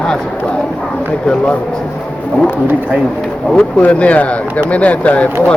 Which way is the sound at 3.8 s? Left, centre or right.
Left.